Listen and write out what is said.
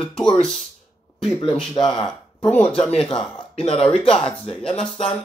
The tourist people them should promote Jamaica in other regards there, you understand?